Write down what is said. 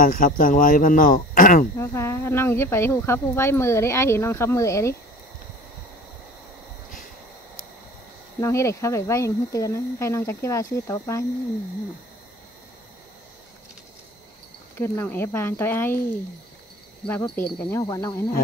Chang khắp chang ꞌvạy ꞌmắn ꞌnọ. ꞌVa ꞌnọng ꞌchí pay ꞌhụ khắp ꞌhụ ꞌvạy ꞌmự đé, ải hên ꞌnọng khắp ꞌmự é đi. ꞌNọng ꞌhế đảy khắp đảy ꞌvạy ꞌhêng ꞌhứ ꞌtưa ꞌnớ, khay ꞌnọng chắng ꞌchí ꞌva ꞌsứ tóp ꞌvạy ꞌmự ꞌnị. ꞌCứn ꞌnọng é ꞌva ꞌtoi ải. ꞌVa báu pên ꞌcọ ꞌnhá hua ꞌnọng é ꞌnớ.